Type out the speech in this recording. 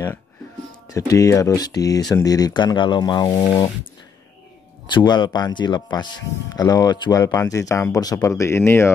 Ya. Jadi harus disendirikan kalau mau jual panci lepas. Kalau jual panci campur seperti ini ya.